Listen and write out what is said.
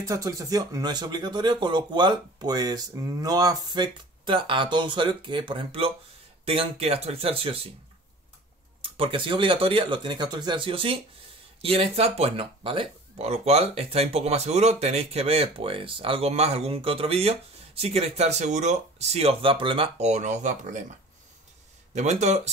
Esta actualización no es obligatoria, con lo cual pues no afecta a todos los usuarios que, por ejemplo, tengan que actualizar sí o sí. Porque si es obligatoria, lo tienes que actualizar sí o sí, y en esta pues no, ¿vale? Por lo cual estáis un poco más seguro, tenéis que ver pues algo más, algún que otro vídeo, si queréis estar seguro si os da problema o no os da problema. De momento